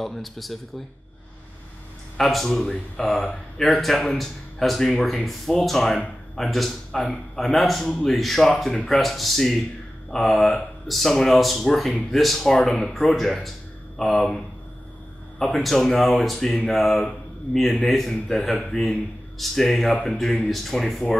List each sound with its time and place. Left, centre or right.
0.0 s speech: centre
2.1 s speech: centre
17.5 s a man's voice: left
17.8 s speech: centre